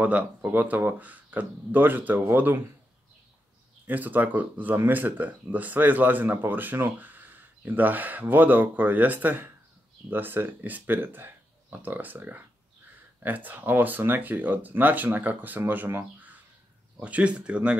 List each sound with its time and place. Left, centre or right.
0.0 s speech: centre
3.8 s speech: right